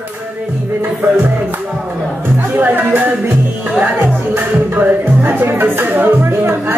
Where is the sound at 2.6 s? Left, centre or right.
Right.